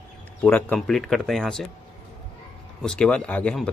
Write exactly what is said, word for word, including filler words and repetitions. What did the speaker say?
पूरा कंप्लीट करते हैं यहाँ से, उसके बाद आगे हम।